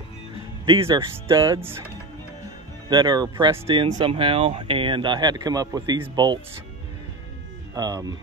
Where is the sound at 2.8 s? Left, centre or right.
Centre.